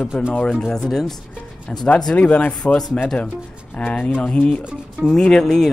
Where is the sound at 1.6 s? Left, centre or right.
Left.